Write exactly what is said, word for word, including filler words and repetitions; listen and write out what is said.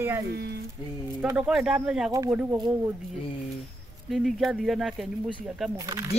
Ĩĩ. Tondũ korwo ndamenyaga ũguo nĩguo gũgũthiĩ, Ĩĩ. nĩ ningĩathire nake mũciĩ ngamũhe irio.